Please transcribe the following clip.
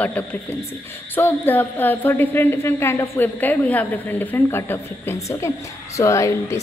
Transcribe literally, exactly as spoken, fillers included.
Cutoff frequency. So the uh, for different different kind of waveguide we have different different cutoff frequency. Okay, so I will.